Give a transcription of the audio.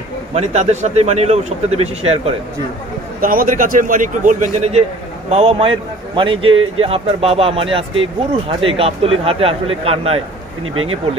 মানে তাদের সাথে মানে হলো সবচেয়ে বেশি শেয়ার করেন। জি। তো আমাদের কাছে মানে একটু বলবেন যে বাবা মায়ের মানে যে আপনার বাবা মানে আজকে গরুর হাটে, গাবতলীর হাটে আসলে কান্নায় তিনি ভেঙে পড়লেন।